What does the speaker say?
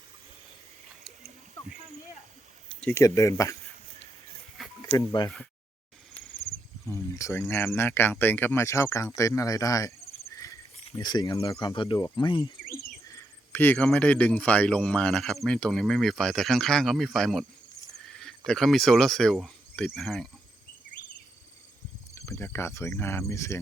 ขี้เกียจเดินไป ขึ้นไป สวยงามนะกางเต็นท์ครับมาเช่ากางเต็นท์อะไรได้ มีสิ่งอำนวยความสะดวกไม่ พี่เขาไม่ได้ดึงไฟลงมานะครับ ไม่ตรงนี้ไม่มีไฟแต่ข้างๆเขามีไฟหมด แต่เขามีโซลาร์เซลล์ติดให้ บรรยากาศสวยงามมีเสียง